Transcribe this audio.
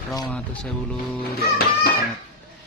200.000 lur, ya Allah banget.